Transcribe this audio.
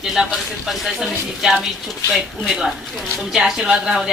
जिल्हा परिषद पंचायत समितीचे आम्ही इच्छुक आहेत उमेदवार. तुमचे आशीर्वाद राहू द्या.